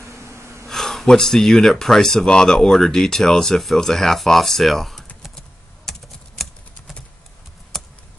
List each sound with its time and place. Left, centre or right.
0.0 s gasp: right
0.7 s speech: centre
5.9 s typing: centre
7.7 s a sound: centre